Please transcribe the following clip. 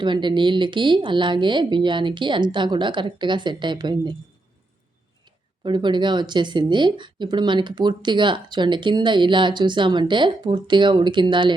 నీళ్ళకి అలాగే బియ్యానికి అంతా కూడా కరెక్ట్గా సెట్ అయిపోయింది. పొడి పొడిగా వచ్చేసింది. ఇప్పుడు మనకి పూర్తిగా చూడండి, కింద ఇలా చూసామంటే పూర్తిగా ఉడికిందా లేదా.